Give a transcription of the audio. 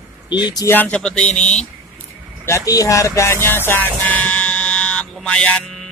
Bijian seperti ini. Jadi harganya sangat lumayan.